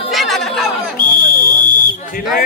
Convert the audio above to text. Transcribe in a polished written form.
Sí, la agarraba.